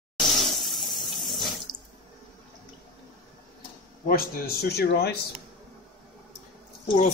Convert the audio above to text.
Wash the sushi rice. Pour off.